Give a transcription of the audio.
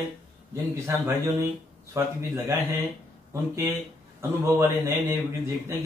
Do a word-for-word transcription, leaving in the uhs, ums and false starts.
जिन किसान भाइयों ने स्वाति बीज लगाए हैं उनके अनुभव वाले नए नए वीडियो देखने।